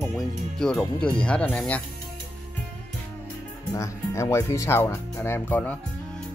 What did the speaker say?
Còn nguyên, chưa rủng chưa gì hết anh em nha. Nè, em quay phía sau nè, anh em coi nó.